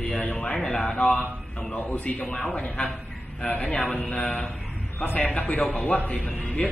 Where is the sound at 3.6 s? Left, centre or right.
Left.